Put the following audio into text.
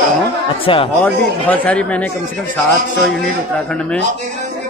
हूँ। अच्छा। और भी बहुत सारी मैंने कम से कम 700 यूनिट उत्तराखंड में।